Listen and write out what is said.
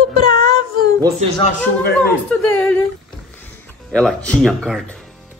Bravo. Você já achou o vermelho? Eu não gosto dele. Ela tinha a carta.